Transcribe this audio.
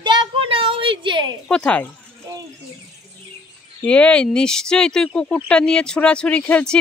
দেখো না ওই যে। কোথায়? এই নিশ্চয়ই তুই কুকুরটা নিয়ে ছোড়াছুড়ি খেলছিলি।